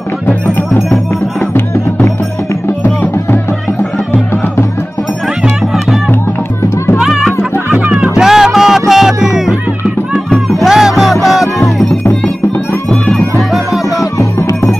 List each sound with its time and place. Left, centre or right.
7.0 s music: centre
7.7 s music: right
8.2 s music: centre